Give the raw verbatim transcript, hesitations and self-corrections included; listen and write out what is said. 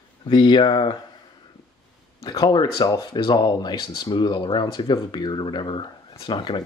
The, uh, the collar itself is all nice and smooth all around, so if you have a beard or whatever, it's not gonna